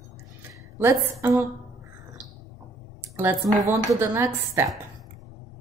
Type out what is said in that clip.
Let's move on to the next step.